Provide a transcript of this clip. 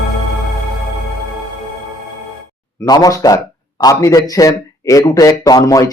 নমস্কার, আপনি দেখছেন এডুটেক তন্ময়।